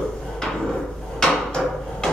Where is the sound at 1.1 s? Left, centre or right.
Centre.